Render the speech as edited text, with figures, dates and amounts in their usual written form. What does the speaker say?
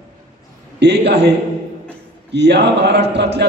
एक आहे की या महाराष्ट्रातल्या.